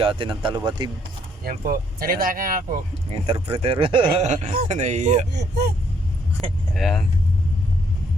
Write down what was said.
Atin ng Talobatib. Yan po. Salita ka nga po. Ng interpreter. Nahihiya. Ayan.